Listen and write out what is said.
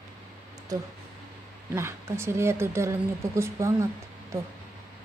Tuh. Nah, kasih lihat tuh dalamnya bagus banget tuh.